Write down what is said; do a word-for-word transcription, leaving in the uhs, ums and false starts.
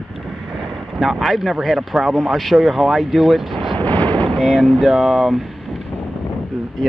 Now, I've never had a problem. I'll show you how I do it, and um, you